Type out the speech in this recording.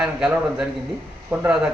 ఆయన గెలవడం జరిగింది. పొన్.